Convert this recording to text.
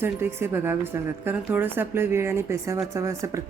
And tricks हे बघावेच लागतात, कारण थोडंसं आपलं वेळ आणि पैसा वाचावा असं.